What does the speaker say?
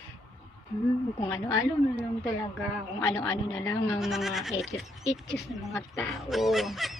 Kung ano-ano na lang talaga, kung ano-ano na lang ang mga etchos-etchos ng mga tao.